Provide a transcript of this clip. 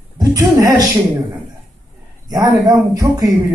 Bütün her şeyin önünde. Yani ben çok iyi biliyorum.